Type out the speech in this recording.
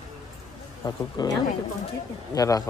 Rồi, Nhớ cho con trước nha. Dạ rồi.